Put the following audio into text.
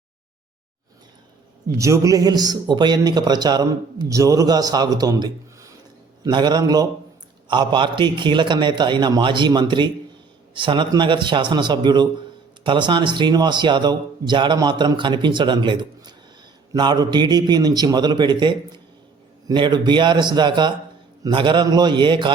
జూబ్లీహిల్స్ ఉప ఎన్నిక ప్రచారం జోరుగా సాగుతోంది. నగరంలో ఆ పార్టీ కీలక నేత అయిన మాజీ మంత్రి, సనత్నగర్ శాసనసభ్యుడు తలసాని శ్రీనివాస్ యాదవ్ జాడ మాత్రం కనిపించడం లేదు. నాడు టీడీపీ నుంచి మొదలు పెడితే నేడు బీఆర్ఎస్ దాకా నగరంలో ఏ